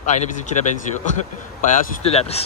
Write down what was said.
Aynı bizimkine benziyor. Bayağı süslüler.